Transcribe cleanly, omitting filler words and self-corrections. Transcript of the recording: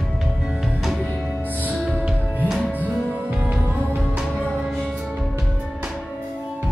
И дождь.